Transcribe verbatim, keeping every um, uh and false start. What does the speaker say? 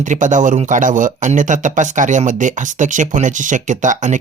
मंत्रिपदावरून काढावं, अन्यथा तपास कार्यामध्ये हस्तक्षेप होण्याची शक्यता अनेक.